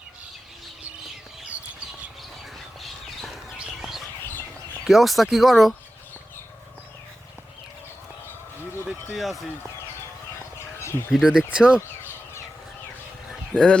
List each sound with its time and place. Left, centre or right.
2.8 s a sound: centre
3.6 s bird: centre
4.9 s speech: centre
8.7 s a sound: left
9.1 s speech: centre
11.1 s speech: centre
13.5 s speech: centre